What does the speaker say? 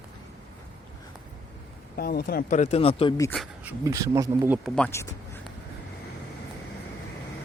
Певно, треба перейти на той бік, щоб більше можна було побачити.